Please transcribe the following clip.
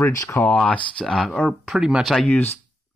Cost, or pretty much I used